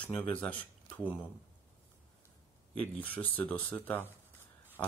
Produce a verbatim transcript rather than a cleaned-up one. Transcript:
Uczniowie zaś tłumom. Jedli wszyscy do syta, a